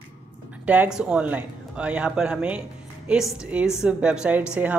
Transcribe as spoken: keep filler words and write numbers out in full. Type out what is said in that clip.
Tax online, यहाँ पर हमें इस इस वेबसाइट से हम।